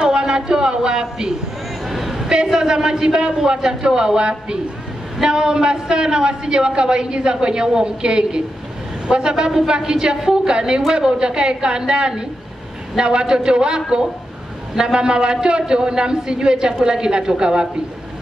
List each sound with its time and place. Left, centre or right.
0.0 s speech: right
1.9 s a sound: centre
2.2 s a woman's voice: right